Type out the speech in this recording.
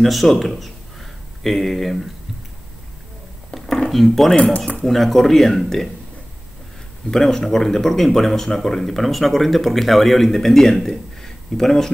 Nosotros imponemos una corriente, ¿por qué imponemos una corriente? Imponemos una corriente porque es la variable independiente. Imponemos